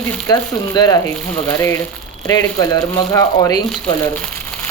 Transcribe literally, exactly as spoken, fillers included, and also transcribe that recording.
तितकाच सुंदर आहे. हा बघा, red red colour, मग हा ऑरेंज कलर.